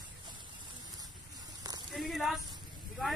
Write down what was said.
Tin gilas.